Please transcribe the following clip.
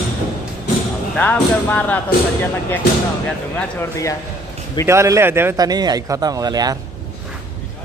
अब दाब कर मार रहा था, सरिया लग गया, खत्म हो गया, धुआं छोड़ दिया। बिटवा ले ले देवे तनी आई खत्म हो गया यार।